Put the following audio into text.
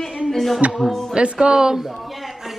Let's go.